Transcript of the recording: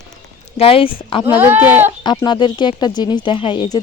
Guys, আপনাদেরকে একটা জিনিস দেখাই, এই যে।